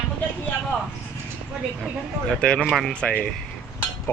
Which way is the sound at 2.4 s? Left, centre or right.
Centre.